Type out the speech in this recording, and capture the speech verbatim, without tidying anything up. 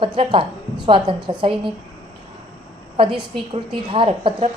पत्रकार, स्वातंत्र्य सैनिक, अधिस्वीकृतीधारक पत्रकार.